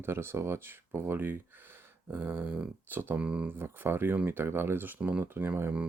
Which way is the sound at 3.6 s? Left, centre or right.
Right.